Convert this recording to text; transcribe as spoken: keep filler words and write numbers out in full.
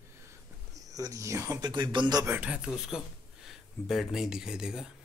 अगर यहाँ पे कोई बंदा बैठा है तो उसको बेड नहीं दिखाई देगा।